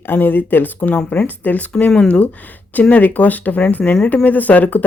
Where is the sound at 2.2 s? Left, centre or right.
Left.